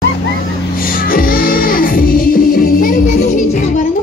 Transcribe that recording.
Quero ver no ritmo agora, no